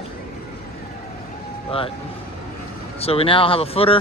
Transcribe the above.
But so we now have a footer.